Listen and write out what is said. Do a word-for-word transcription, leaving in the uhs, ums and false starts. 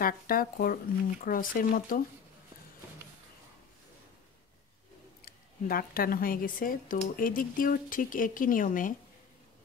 দাগটা ক্রসের মতো দাগ টানা হয়ে গেছে। তো এই দিক দিয়েও ঠিক একই নিয়মে।